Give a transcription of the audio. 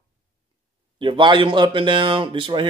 Your volume up and down. This right here.